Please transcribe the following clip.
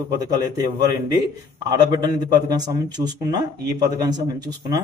పథకాలు అయితే ఇవ్వరండి. ఆడబిడ్డ నిధి పథకానికి సంబంధించి చూసుకున్నా, ఈ పథకానికి సంబంధించి చూసుకున్నా.